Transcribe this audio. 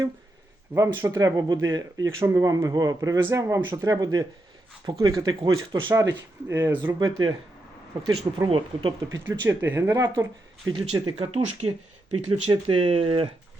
Вам що треба буде, якщо ми вам його привеземо, вам що треба буде покликати когось, хто шарить, зробити фактично проводку. Тобто підключити генератор, підключити катушки, підключити.